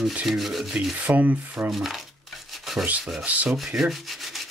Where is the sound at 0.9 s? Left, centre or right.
Right.